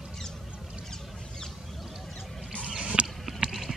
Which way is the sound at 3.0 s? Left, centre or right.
Right.